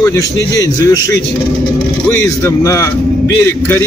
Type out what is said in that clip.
Сегодняшний день завершить выездом на берег.